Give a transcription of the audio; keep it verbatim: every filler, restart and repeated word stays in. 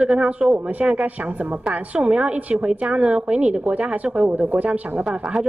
跟他说，我们现在该想怎么办？是我们要一起回家呢？回你的国家还是回我的国家？我们想个办法。他就。